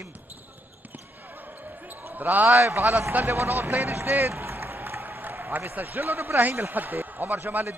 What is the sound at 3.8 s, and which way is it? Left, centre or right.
Speech, right.